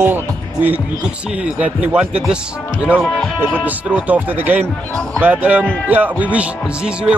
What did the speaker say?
You could see that they wanted this, you know, they were distraught after the game. But yeah, we wish Zizwe